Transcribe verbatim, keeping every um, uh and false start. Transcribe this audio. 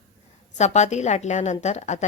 चपाती लाटल्यानंतर आता.